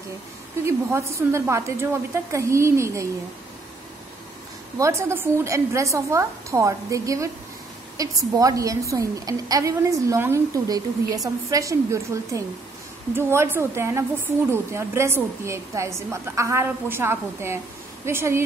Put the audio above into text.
क्योंकि बहुत सी सुंदर बातें जो अभी तक कही ही नहीं गई है। Words are the food and dress of a thought. They give it its body and swing, and everyone is longing today to hear some fresh and beautiful thing. जो वर्ड्स होते हैं ना, वो फूड होते हैं और ड्रेस होती है एक टाइप से, मतलब आहार और पोशाक होते हैं। वे शरीर।